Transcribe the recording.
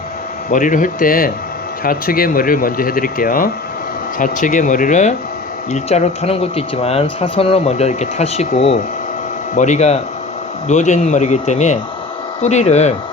머리를 할 때 좌측의 머리를 먼저 해드릴게요. 좌측의 머리를 일자로 타는 것도 있지만 사선으로 먼저 이렇게 타시고, 머리가 누워져 있는 머리이기 때문에 뿌리를